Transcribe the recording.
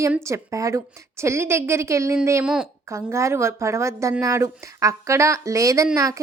చెప్పాడు. చెల్లి దగ్గరికెళ్ళిందేమో కంగారు పడవద్దన్నాడు. అక్కడా లేదన్నాకే.